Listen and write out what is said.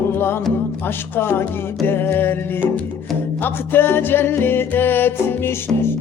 Olan aşka gidelim. Hak tecelli etmiş.